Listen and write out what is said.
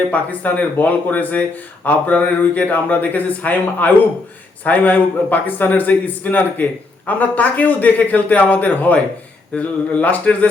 পাকিস্তানের বল করেছে, আবরারের উইকেট আমরা দেখেছি, সাইম আয়ুব পাকিস্তানের যে স্পিনারকে আমরা তাকেও দেখে খেলতে আমাদের হয়। লাস্টের যে